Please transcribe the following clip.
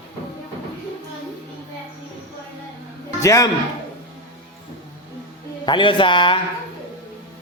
Jump. खाली बसा.